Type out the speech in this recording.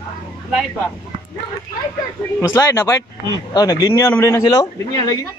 Slide ba? Mas slide na part. Oh, naglinya naman din na sila oh. Linya lagi.